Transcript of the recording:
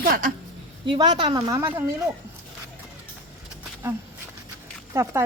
ก่อนอ่ะยีว่าตามหมาม้ามาทางนี้ลูก อ่ะ จับสาย